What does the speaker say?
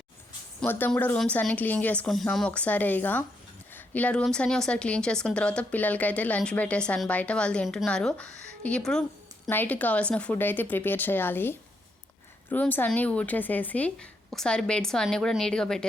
మొత్తం కూడా రూమ్స్ అన్నీ క్లీన్ చేసుకుంటున్నాము ఒకసారి. ఇక ఇలా రూమ్స్ అన్నీ ఒకసారి క్లీన్ చేసుకున్న తర్వాత పిల్లలకైతే లంచ్ పెట్టేశాను, బయట వాళ్ళు తింటున్నారు. ఇక ఇప్పుడు నైట్కి కావాల్సిన ఫుడ్ అయితే ప్రిపేర్ చేయాలి. రూమ్స్ అన్నీ ఊడ్చేసేసి ఒకసారి బెడ్స్ అన్నీ కూడా నీట్గా పెట్టేసి.